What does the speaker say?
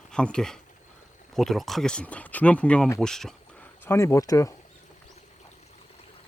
함께 보도록 하겠습니다. 주변 풍경 한번 보시죠. 산이 멋져요.